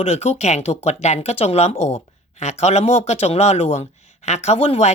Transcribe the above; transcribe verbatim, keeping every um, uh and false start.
หรือคู่แข่งถูกกดดันก็จงล้อมโอบ หากเขาละโมบก็จงล่อลวง หากเขาวุ่นวาย